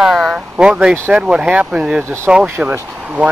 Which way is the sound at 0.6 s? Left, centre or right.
Centre.